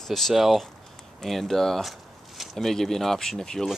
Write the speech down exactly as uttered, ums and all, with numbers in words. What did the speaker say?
To sell, and uh, I may give you an option if you're looking.